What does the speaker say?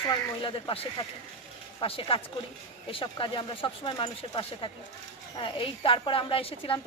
সময় মহিলাদের পাশে থাকি, পাশে কাজ করি। এসব কাজে আমরা সবসময় মানুষের পাশে থাকি। এই তারপরে আমরা এসেছিলাম।